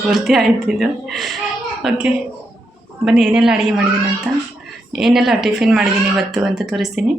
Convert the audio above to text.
ಪೂರ್ತಿ ಆಯ್ತು ಇದು. ಓಕೆ, ಬನ್ನಿ, ಏನೆಲ್ಲ ಅಡುಗೆ ಮಾಡಿದ್ದೀನಿ ಅಂತ, ಏನೆಲ್ಲ ಟಿಫಿನ್ ಮಾಡಿದ್ದೀನಿ ಇವತ್ತು ಅಂತ ತೋರಿಸ್ತೀನಿ.